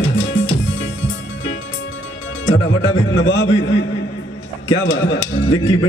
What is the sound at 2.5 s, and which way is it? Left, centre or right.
A man's voice, left.